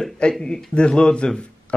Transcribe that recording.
There's loads of.